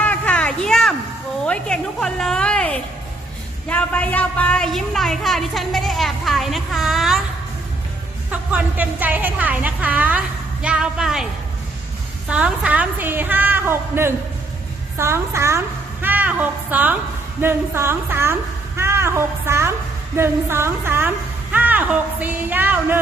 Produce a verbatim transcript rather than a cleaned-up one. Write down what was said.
ค่ะ เยี่ยม โอ้ยเก่งทุกคนเลย ยาวไปยาวไปยิ้มหน่อยค่ะ ดิฉันไม่ได้แอบถ่ายนะคะ ทุกคนเต็มใจให้ถ่ายนะคะ ยาวไป สองสามสี่ห้าหกหนึ่ง สองสามห้าหกสองหนึ่งสองสามห้าหกสามหนึ่งสองสามห้าหกสี่ยาวหนึ่ง